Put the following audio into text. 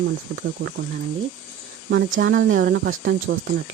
మనస్ఫూర్తిగా కోరుకుంటున్నానండి. మన ఛానల్ని ఎవరైనా ఫస్ట్ టైం చూస్తున్నట్లు.